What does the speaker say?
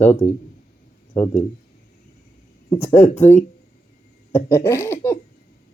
चावतोय चावतोय चावतोय.